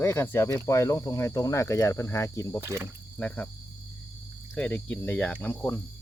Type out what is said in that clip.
เฮ้ยคันเสียไปปล่อยลงทงให้ตรงหน้ากระยาเพิ่นหากินบ่เป็นนะครับ เคยได้กินได้อยากน้ำข้น